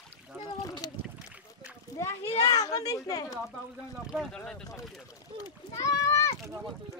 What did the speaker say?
দেখি এখন দিস না।